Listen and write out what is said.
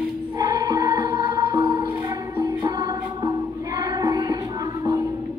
Say hello.